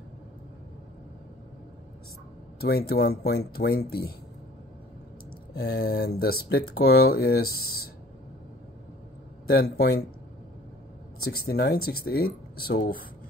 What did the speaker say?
21.20, and the split coil is 10.69, 68. So